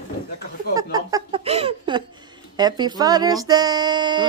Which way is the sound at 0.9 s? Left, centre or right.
Centre.